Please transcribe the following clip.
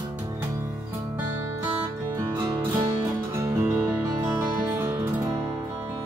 (no speech)